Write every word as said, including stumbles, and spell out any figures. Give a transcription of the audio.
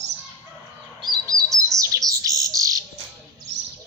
(no speech)